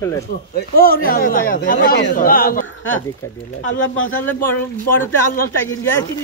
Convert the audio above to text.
ওরে আল্লাহ, আল্লাহ বাঁচালে বড়তে আল্লাহ তাই।